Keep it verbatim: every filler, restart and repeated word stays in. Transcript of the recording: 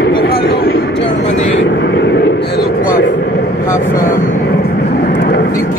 For how long Germany, uh, Luftwaffe have um, thinking?